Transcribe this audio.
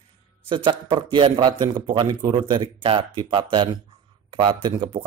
Sejak kepergian Raden Kebo Kanigoro dari Kadipaten, Raden Kebo.